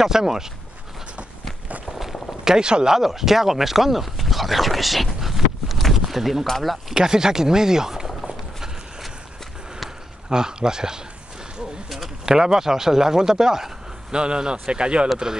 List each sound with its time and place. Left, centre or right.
0.0 s speech: centre
2.4 s speech: right
2.9 s speech: centre
5.9 s a sound: centre
6.9 s speech: right
10.3 s speech: right
12.3 s speech: centre
14.1 s speech: right
15.3 s speech: right